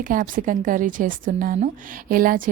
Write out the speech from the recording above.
Capsicum curry చేస్తున్నాను. ఎలా